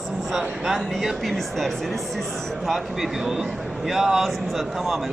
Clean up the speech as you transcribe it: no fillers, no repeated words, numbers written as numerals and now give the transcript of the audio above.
Ağzımıza ben bir yapayım isterseniz siz takip ediyor olun. Yağ ağzımıza tamamen.